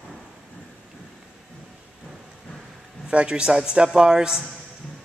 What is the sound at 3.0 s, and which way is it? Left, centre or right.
A man's voice, centre.